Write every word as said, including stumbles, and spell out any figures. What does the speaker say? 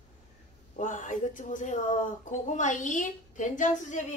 와, 이것 좀 보세요. 고구마 잎 된장 수제비.